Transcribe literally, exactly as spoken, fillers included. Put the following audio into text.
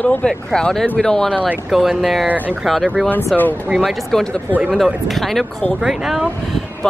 Little bit crowded. We don't want to like go in there and crowd everyone, so we might just go into the pool even though it's kind of cold right now.